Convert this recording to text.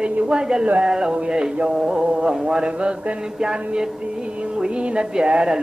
Yï wac aluɛɛl awiɛc yɔu, aŋuɔt bä kën pian ye tïŋ, wïn abiɛɛr.